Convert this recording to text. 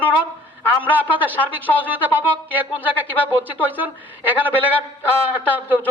অনুরোধ, আমরা আপনাদের সার্বিক সহযোগিতা পাবো। কে কোন জায়গায় কিভাবে বঞ্চিত হয়েছেন, এখানে বেলেঘাট একটা।